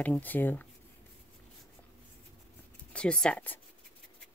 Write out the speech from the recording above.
To set.